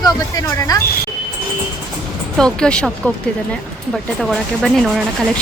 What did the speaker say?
ಹೋಗುತ್ತೆ ನೋಡೋಣ. ಟೋಕಿಯೋ ಶಾಪ್ಗೆ ಹೋಗ್ತಿದ್ದಾನೆ ಬಟ್ಟೆ ತಗೊಳಕ್ಕೆ. ಬನ್ನಿ ನೋಡೋಣ ಕಲೆಕ್ಷನ್.